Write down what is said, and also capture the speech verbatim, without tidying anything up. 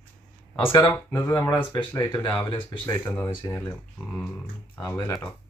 നമസ്കാരം. ഇന്നത്തെ നമ്മുടെ സ്പെഷ്യൽ ഐറ്റം, രാവിലെ സ്പെഷ്യൽ ഐറ്റം എന്താണെന്ന് വെച്ച് കഴിഞ്ഞാൽ അവലാട്ടോ.